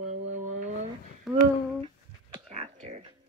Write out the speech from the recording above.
Chapter.